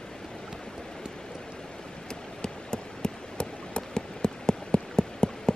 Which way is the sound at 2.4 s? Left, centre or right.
Left.